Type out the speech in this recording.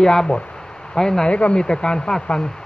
ยาบทไปไหนก็มีแต่การฟาดฟัน